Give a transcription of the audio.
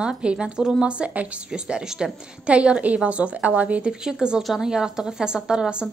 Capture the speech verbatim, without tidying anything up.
Peyvənd vurulması əks göstərişdir. Təyyar Eyvazov əlavə edib ki, qızılcanın yaratdığı fəsadlar arasında